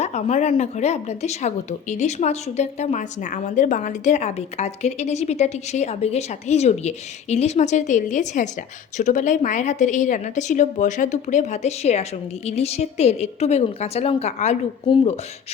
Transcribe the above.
আমার রান্নাঘরে আপনাদের স্বাগত। ইলিশ মাছ শুধু একটা মাছ না, আমাদের বাঙালিদের আবেগ। আজকের এই রেসিপিটা ঠিক সেই আবেগের সাথেই জড়িয়ে। ইলিশ মাছের তেল দিয়ে ছ্যাঁচড়া। ছোটোবেলায় মায়ের হাতের এই রান্নাটা ছিল বর্ষার দুপুরে ভাতের সেরা সঙ্গী। ইলিশের তেল, একটু বেগুন, কাঁচা লঙ্কা, আলু, কুমড়ো।